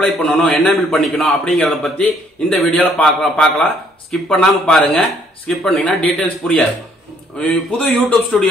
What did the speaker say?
பண்ணணும், எனேபிள் பண்ணிக்கணும் அப்படிங்கறத பத்தி இந்த வீடியோல பார்க்கலாம். ஸ்கிப் பண்ணாம பாருங்க. ஸ்கிப் பண்ணீங்கன்னா டீடைல்ஸ் புரியாது. புது யூடியூப் ஸ்டுடியோ.